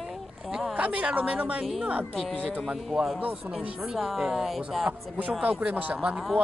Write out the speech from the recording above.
カメラの目の前にいるのは KPJ とマミコワールド、その後ろに、大阪、あ、ご紹介遅れました。マミコワ。